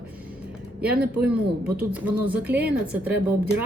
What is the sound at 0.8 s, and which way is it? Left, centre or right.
Speech, right.